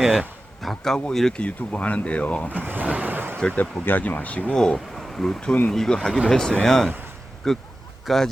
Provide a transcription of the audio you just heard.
다 까고 이렇게 유튜브 하는데요. 절대 포기하지 마시고 루툰 이거 하기로 했으면 끝까지.